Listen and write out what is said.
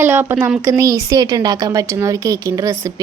Hello, അപ്പോൾ നമുക്കിന്ന് easy ആയിട്ട് ഉണ്ടാക്കാൻ പറ്റുന്ന ഒരു കേക്കിന്റെ റെസിപ്പി.